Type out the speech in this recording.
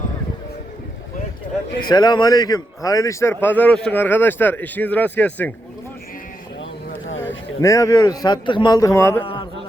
Selam aleyküm. Hayırlı işler, pazar olsun arkadaşlar. İşiniz rast gelsin. Ne yapıyoruz? Sattık mı aldık mı abi?